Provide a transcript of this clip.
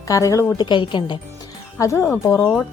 കറികൾ കൂട്ടി കഴിക്കണ്ടേ. അത് പൊറോട്ട.